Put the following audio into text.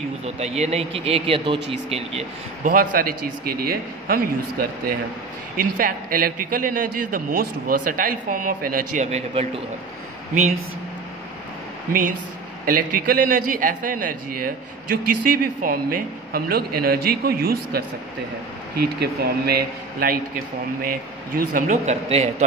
Use होता है। ये नहीं कि एक या दो चीज़ के लिए, बहुत सारी चीज़ के लिए हम यूज़ करते हैं। In fact electrical energy is the most versatile form of energy available to us. Means electrical energy ऐसा एनर्जी है जो किसी भी फॉर्म में हम लोग एनर्जी को यूज़ कर सकते हैं। हीट के फॉर्म में, लाइट के फॉर्म में यूज़ हम लोग करते हैं। तो।